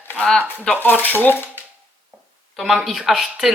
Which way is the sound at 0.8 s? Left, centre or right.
Left.